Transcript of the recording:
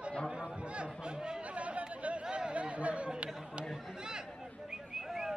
Rourkela sports person.